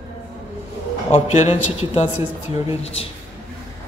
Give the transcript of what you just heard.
Olib kelinchi kvitansiyangizni bitiyor.